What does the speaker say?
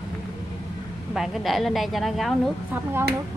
Bạn cứ để lên đây cho nó ráo nước, thấm ráo nước.